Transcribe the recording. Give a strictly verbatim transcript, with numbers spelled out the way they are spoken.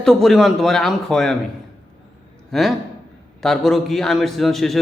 এত পরিমাণ তোমার আম খাওয়াই আমি, হ্যাঁ, তারপরেও কি আমের সিজন শেষ?